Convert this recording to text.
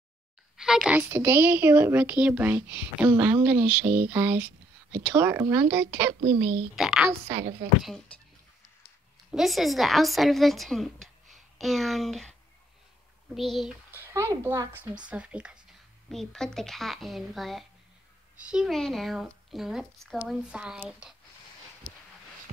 Hi guys, today you're here with Rakiya Bryant, and I'm going to show you guys a tour around our tent we made. The outside of the tent. This is the outside of the tent, and we try to block some stuff because we put the cat in, but she ran out. Now let's go inside.